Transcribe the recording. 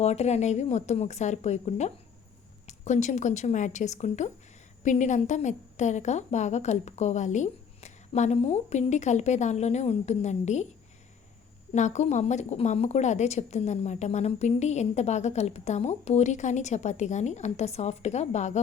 Water అనేవి మొత్తం ఒకసారి పోయకుండా కొంచెం కొంచెం యాడ్ చేసుకుంటూ పిండినంతా మెత్తగా బాగా కలుపుకోవాలి. మనము పిండి కలిపే దానిలోనే ఉంటుందండి. నాకు మా అమ్మ కూడా అదే చెప్తుందనమాట, మనం పిండి ఎంత బాగా కలుపుతామో పూరి కానీ చపాతీ కానీ అంత సాఫ్ట్గా బాగా.